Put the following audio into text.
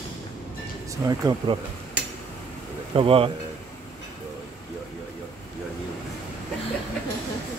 Assalamualaikum, Prof. Khabar? Your new.